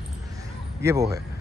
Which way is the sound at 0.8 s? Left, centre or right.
Centre.